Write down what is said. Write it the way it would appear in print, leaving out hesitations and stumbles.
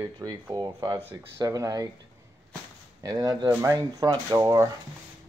3, 4, 5, 6, 7, 8. And then at the main front door,